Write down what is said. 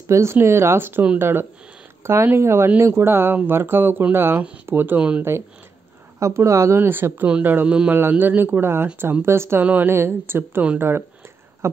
స్పెల్స్ని రాస్తూ ఉంటాడు. కానీ అవన్నీ కూడా వర్క్ అవ్వకుండా పోతూ ఉంటాయి. అప్పుడు ఆదోని చెప్తూ ఉంటాడు, మిమ్మల్ని అందరినీ కూడా చంపేస్తాను అని చెప్తూ ఉంటాడు.